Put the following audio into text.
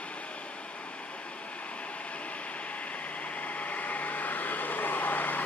(no speech)